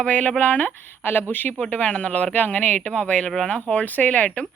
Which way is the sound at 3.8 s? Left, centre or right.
Left.